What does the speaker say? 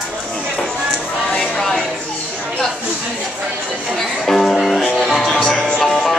Right.